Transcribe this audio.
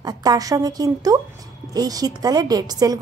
আর তার সঙ্গে কিন্তু এই শীতকালে ডেড সেল।